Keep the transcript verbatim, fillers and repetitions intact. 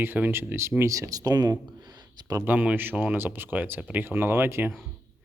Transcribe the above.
Приїхав він ще десь місяць тому з проблемою, що не запускається. Приїхав на лаветі.